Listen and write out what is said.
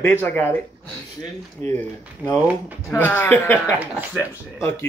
Bitch, I got it. You shitty? Yeah. No. Inception. Fuck you.